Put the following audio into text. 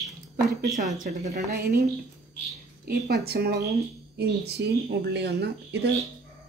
പരിപ്പ് ചതച്ചെടുത്തിട്ടുണ്ട്. ഇനി ഈ പച്ചമുളകും ഇഞ്ചിയും ഉള്ളിയൊന്ന് ഇത്.